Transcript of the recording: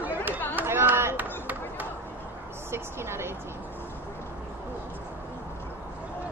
I got 16 out of 18.